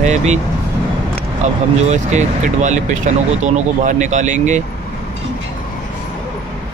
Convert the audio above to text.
है अभी। अब हम जो है इसके किट वाले पिस्टनों को दोनों को बाहर निकालेंगे।